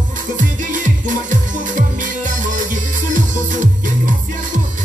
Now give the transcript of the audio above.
Koze riye, kouma dir pou fami la marye. So nou kozo, enn gran servo.